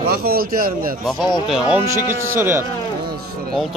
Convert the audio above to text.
Baho 6,5 deyapti. Baho 6,5. 62 so'rayapti. 6.